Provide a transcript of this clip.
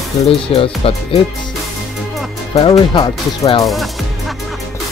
Delicious, but it's very hard to swallow.